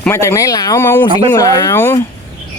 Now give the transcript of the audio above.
มาจากไหนหลาว มางูสิงหลาว